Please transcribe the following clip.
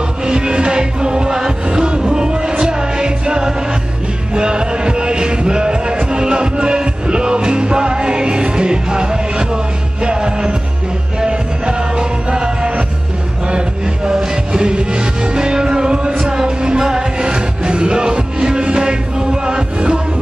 อยู่ในภวังค์ของหัวใจเธอยิ่งนานก็ยิ่งเพลอจะล้ำลึกลงไป ให้หายคนเดิมก็เป็นเอาตายก็มันก็ดีไม่รู้ทำไม หลงอยู่ในภวังค์ของ